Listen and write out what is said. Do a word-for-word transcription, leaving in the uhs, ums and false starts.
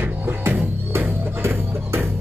(no speech)